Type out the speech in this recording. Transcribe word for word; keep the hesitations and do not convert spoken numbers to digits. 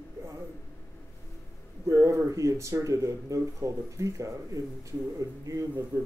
Uh, wherever he inserted a note called a plica into a neume of